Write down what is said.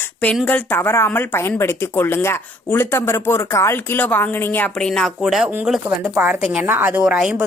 பெண்கள் தவறாமல் பயன்படுத்தி கொள்ளுங்க. உளுத்தம்பருப்பு ஒரு 1/4 கிலோ வாங்குனீங்க அப்படின்னா கூட உங்களுக்கு வந்து பார்த்தீங்கன்னா அது ஒரு 50